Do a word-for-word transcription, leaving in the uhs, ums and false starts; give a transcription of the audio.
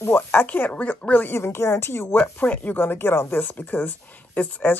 Well, I can't re- really even guarantee you what print you're gonna get on this because it's, as